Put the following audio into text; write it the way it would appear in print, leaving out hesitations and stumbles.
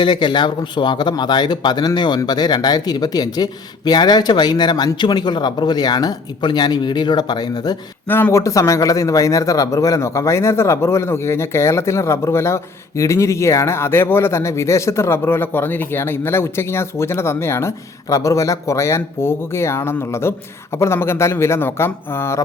ലേക്ക് എല്ലാവർക്കും സ്വാഗതം. അതായത് 11/9/2025 വ്യാഴാഴ്ച വൈകുന്നേരം 5 മണിക്കുള്ള റബ്ബർ വിലയാണ് ഇപ്പോൾ ഞാൻ ഈ വീഡിയോയിലൂടെ പറയുന്നത്. ഇന്ന് നമുക്ക് ഒട്ടും സമയം കളയാതെ ഇന്ന് വൈകുന്നേരത്തെ റബ്ബർ വില നോക്കാം. വൈകുന്നേരത്തെ റബ്ബർ വില നോക്കിക്കഴിഞ്ഞാൽ കേരളത്തിലെ റബ്ബർ വില ഇടിഞ്ഞിരിക്കുകയാണ്. അതേപോലെ തന്നെ വിദേശത്ത് റബ്ബർ വില കുറഞ്ഞിരിക്കുകയാണ്. ഇന്നലെ ഉച്ചയ്ക്ക് ഞാൻ സൂചന തന്നെയാണ് റബ്ബർ വില കുറയാൻ പോകുകയാണെന്നുള്ളത്. അപ്പോൾ നമുക്ക് എന്തായാലും വില നോക്കാം.